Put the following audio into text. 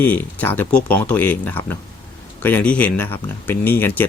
จะเอาแต่พวกพ้องตัวเองนะครับเนาะ ก็อย่างที่เห็นนะครับนะเป็นหนี้กัน